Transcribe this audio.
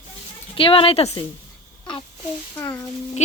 কে বানাইতাছে?